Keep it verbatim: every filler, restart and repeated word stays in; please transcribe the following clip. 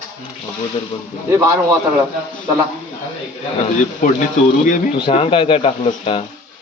अगोदर बंद कर. हे बाहेर व्हा सगळं, चला. तुझी फोडणी चोरू घे मी. तू सांग काय काय टाकलंस का?